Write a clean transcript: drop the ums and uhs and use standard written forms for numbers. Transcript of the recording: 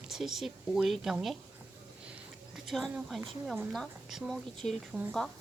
75일경에? 재아는 관심이 없나? 주먹이 제일 좋은가?